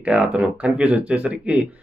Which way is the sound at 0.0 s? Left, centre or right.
Right.